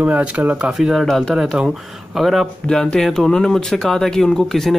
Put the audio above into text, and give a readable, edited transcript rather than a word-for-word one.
मैं आजकल काफ़ी ज़्यादा डालता रहता हूँ, अगर आप जानते हैं तो उन्होंने मुझसे कहा था कि उनको किसी ने।